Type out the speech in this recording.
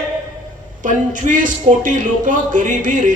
25 कोटी लोक गरिबी.